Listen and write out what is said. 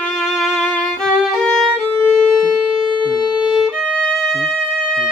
2, 3, 2, 2.